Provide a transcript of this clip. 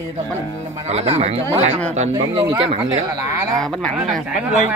Gọi là bánh mặn, bánh mặn tên bóng giống như trái mặn vậy đó. À, bánh mặn nè. Bánh quy.